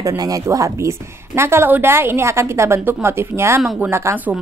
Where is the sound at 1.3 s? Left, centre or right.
Right.